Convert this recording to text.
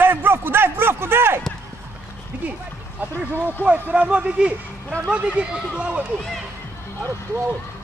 Дай в бровку, дай в бровку, дай! Беги! От рыжего уходит, все равно беги! Все равно беги, пусть ты головой будешь. Хорош, головой.